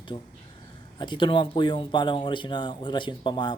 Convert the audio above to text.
At ito naman po yung pangalawang orasyon na orasyon pa mga.